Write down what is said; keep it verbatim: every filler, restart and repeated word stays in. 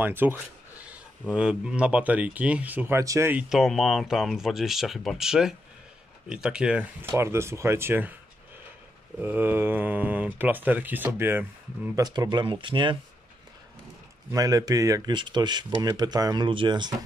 Łańcuch na bateryjki, słuchajcie, i to ma tam dwadzieścia chyba trzy i takie twarde, słuchajcie, yy, plasterki sobie bez problemu tnie. Najlepiej jak już ktoś, bo mnie pytają ludzie.